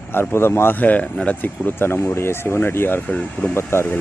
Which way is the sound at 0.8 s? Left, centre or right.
Left.